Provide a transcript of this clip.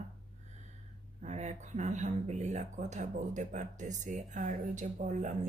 আর এখন আলহামদুলিল্লাহ কথা বলতে পারতেছি। আর ওই যে বললাম।